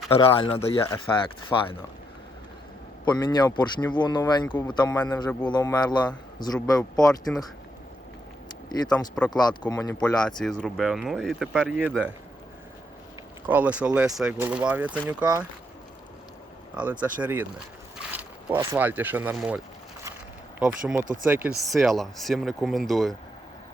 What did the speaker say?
Реально дає ефект, файно. Поміняв поршневу новеньку, бо там в мене вже була вмерла. Зробив портінг. І там з прокладку маніпуляції зробив. Ну і тепер їде. Колесо лисе, як голова в Яценюка. Але це ще рідне. По асфальті ще нормуль. В общем, мотоцикл сила. Всім рекомендую.